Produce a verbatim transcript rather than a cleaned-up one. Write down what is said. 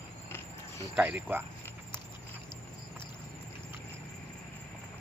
กินไก่ดีกว่า